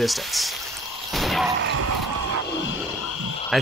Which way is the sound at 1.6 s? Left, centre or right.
Right.